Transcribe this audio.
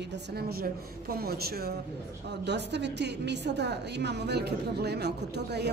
Da se ne može pomoć dostaviti. Mi sada imamo velike probleme oko toga.